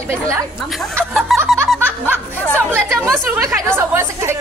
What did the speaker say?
Chocolate je mushroom khai do sobo ase.